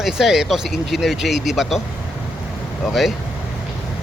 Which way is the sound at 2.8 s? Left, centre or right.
Centre.